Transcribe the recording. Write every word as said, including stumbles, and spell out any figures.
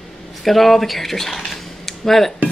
It's got all the characters. Love it.